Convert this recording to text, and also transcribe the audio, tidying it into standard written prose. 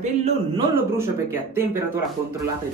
Capello non lo brucia perché a temperatura controllata.